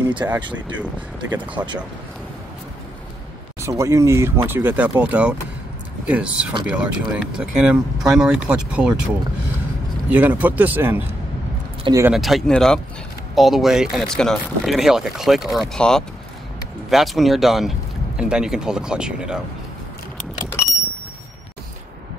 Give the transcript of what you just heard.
Need to actually do to get the clutch out. So what you need once you get that bolt out is from BLR Tuning, the Can-Am primary clutch puller tool. You're gonna put this in and you're gonna tighten it up all the way, and you're gonna hear like a click or a pop. That's when you're done, and then you can pull the clutch unit out.